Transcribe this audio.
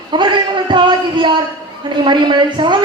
அவர்களை வளர்த்து ஆளாக்கியது யார்? அன்னை மரியம் அலைஹிஸ்ஸலாம்.